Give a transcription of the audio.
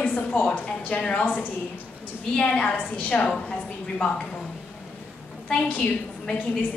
Support and generosity to BNLSC show has been remarkable. Thank you for making this